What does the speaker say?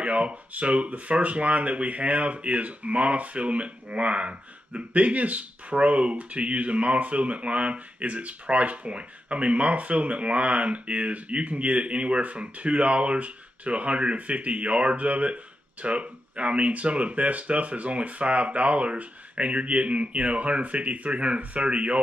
Y'all. So the first line that we have is monofilament line. The biggest pro to using monofilament line is its price point. I mean, monofilament line is, you can get it anywhere from $2 to 150 yards of it to, I mean, some of the best stuff is only $5, and you're getting, you know, 150, 330